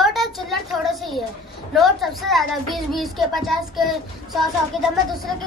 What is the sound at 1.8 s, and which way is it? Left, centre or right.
A child's voice, centre.